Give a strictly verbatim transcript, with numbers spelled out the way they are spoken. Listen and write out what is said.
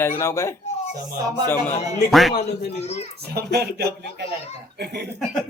त्याचं नाव काय? समर. निग्रो माणूस आहे, निग्रो. समर डब्ल्यू का लड़का.